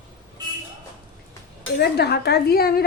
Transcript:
এবার ঢাকা দিয়ে আমি।